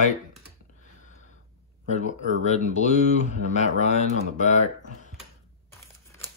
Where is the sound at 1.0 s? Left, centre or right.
Left.